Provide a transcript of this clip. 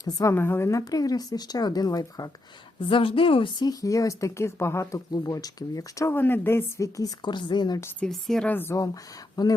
З вами Галина Пригріз і ще один лайфхак. Завжди у всіх є ось таких багато клубочків. Якщо вони десь в якійсь корзиночці, всі разом, вони